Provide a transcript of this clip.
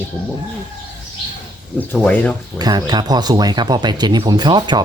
ผมว่า มันสวยเนาะสวย ครับครับพ่อสวยครับพ่อ87นี่ผมชอบชอบ